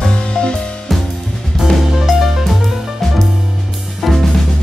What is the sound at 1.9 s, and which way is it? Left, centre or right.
Music, centre.